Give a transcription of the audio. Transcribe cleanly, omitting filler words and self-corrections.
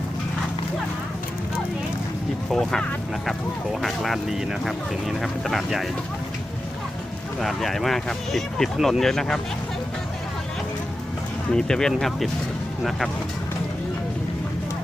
ที่โพหักนะครับโพหักลาดลีนะครับถึงนี้นะครับเป็นตลาดใหญ่ ตลาดใหญ่มากครับ ติดถนนเยอะนะครับ มีเซเว่นครับติดนะครับ